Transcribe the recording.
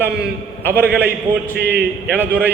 அவர்களை போற்றி எனதுரை.